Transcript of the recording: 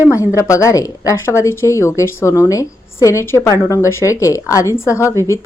महेंद्र पगारे, राष्ट्रवादीचे योगेश सोनवणे, सेनेचे पांडुरंग शेळके आदींसह विविध.